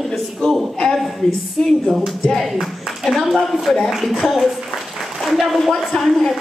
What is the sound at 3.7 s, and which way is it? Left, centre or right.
Speech, centre.